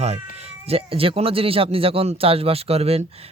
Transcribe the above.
হয় যে যে কোনো জিনিস আপনি যখন চাষবাস করবেন।